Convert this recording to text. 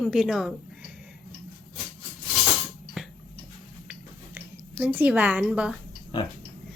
พี่น้อง มันสิหวานบ่ Här.